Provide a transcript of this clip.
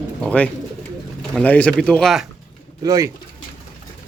Okay. Malayo sa bituka. Tuloy.